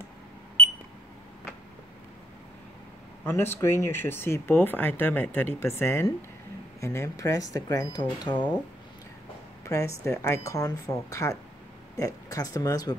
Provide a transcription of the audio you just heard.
On the screen, you should see both items at 30%, and then press the grand total. Press the icon for card that customers will